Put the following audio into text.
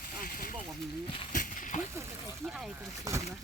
อ่ะผมบอกว่ามี นี่คนเป็นใครขี้อายกลางคืนวะ